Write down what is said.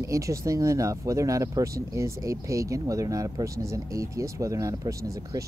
Interestingly enough, whether or not a person is a pagan, whether or not a person is an atheist, whether or not a person is a Christian,